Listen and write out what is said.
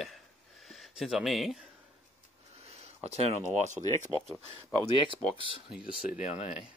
Since I'm here, I turn on the lights for the Xbox. But with the Xbox, you just see it down there.